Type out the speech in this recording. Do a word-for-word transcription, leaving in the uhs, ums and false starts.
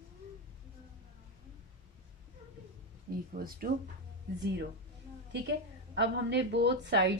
Equals to zero. ठीक है, अब हमने बोथ साइड।